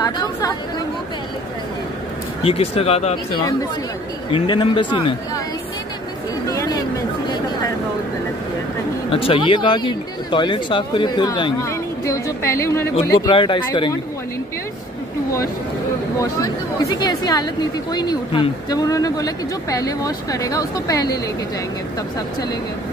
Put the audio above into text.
Bathroom साफ करेंगे। ये किसने कहा था आपसे वहाँ? इंडियन एम्बेसी ने? इंडियन एम्बेसी ने तो खैर बहुत गलत किया कहीं। अच्छा, ये कहा कि टॉयलेट साफ करिए फिर जाएंगे। जो पहले उन्होंने बोला उनको प्रायोरिटाइज करेंगे। Volunteers to wash, किसी की ऐसी हालत नहीं थी, कोई नहीं उठा। जब उन्होंने बोला कि जो पहले वॉश करेगा उसको पहले लेके जाएंगे, तब सब चले गए।